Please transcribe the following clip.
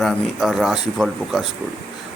আমি আর রাশিফল প্রকাশ করি।